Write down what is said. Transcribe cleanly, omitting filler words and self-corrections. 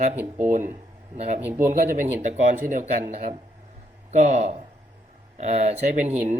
ครับหินปูนนะครับ หินปูนก็จะเป็นหินตะกอนเช่นเดียวกันนะครับ ก็ ใช้เป็นหิน